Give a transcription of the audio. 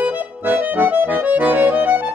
(no speech)